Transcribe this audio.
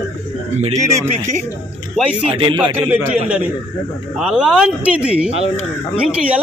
టీడీపీకి, వైసీపీ పక్కన పెట్టిందని. అలాంటిది ఇంక.